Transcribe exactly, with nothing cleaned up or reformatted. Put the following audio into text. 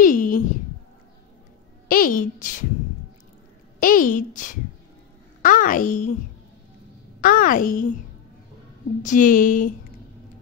G H H I I J.